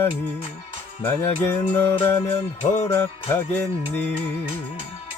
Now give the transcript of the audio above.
만약에 너라면 허락하겠니?